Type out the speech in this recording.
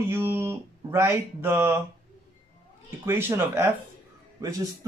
You write the equation of f, which is